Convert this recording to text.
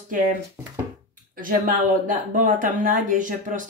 Že bola tam nádej, že proste.